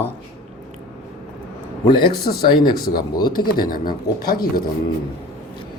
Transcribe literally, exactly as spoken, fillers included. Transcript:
원래 x sin x가 뭐 어떻게 되냐면 곱하기거든.